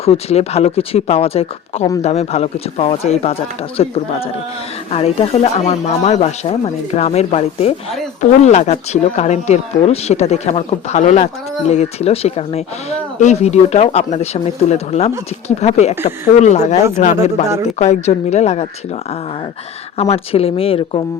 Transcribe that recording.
খুঁজলে ভালো কিছুই পাওয়া যায়, খুব কম দামে ভালো কিছু পাওয়া যায় এই বাজারটা, সৈয়দপুর বাজারে। আর এটা হলো আমার মামার বাসায়, মানে গ্রামের বাড়িতে পোল লাগাচ্ছিল, কারেন্টের পোল। সেটা দেখে আমার খুব ভালো লেগেছিল, সে কারণে এই ভিডিওটাও আপনাদের সামনে তুলে ধরলাম যে কিভাবে একটা পোল লাগায় গ্রামের বাড়িতে, কয়েকজন মিলে লাগাচ্ছিল। আর আমার ছেলে মেয়ে এরকম।